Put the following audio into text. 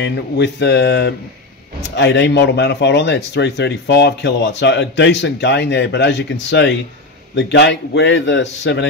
And with the 18 model manifold on there, it's 335 kilowatts. So a decent gain there, but as you can see, the gate where the 17